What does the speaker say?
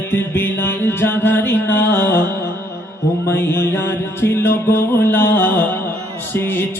বিলাল জাহারি না, উমাইয়ার ছিল গোলা, সে।